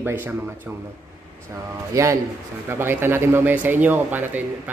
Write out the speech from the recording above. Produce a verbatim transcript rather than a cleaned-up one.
Siya mga chong, no? So, yan. So, ipapakita natin mamaya sa inyo kung paano natin,